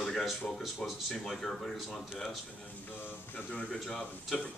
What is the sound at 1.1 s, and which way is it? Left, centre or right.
Speech, centre.